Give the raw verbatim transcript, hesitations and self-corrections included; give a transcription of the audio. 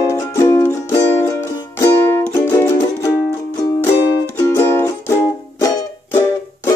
(no speech)